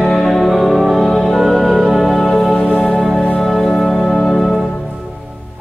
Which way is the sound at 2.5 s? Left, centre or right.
Centre.